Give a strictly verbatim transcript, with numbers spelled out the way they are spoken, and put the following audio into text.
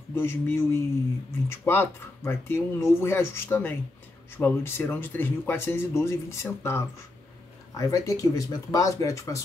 dois mil e vinte e quatro vai ter um novo reajuste também. Os valores serão de três mil quatrocentos e doze reais e vinte centavos. Aí vai ter aqui o vencimento básico, gratificação.